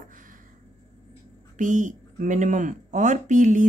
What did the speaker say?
P minimum or P least.